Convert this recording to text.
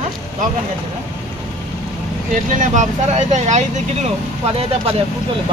దవాఖానకి వెళ్ళలేదా? ఎట్లనే బాబు? సరే అయితే 5 గిన్నెలు 10 అయితే 10 కూర్చోలే.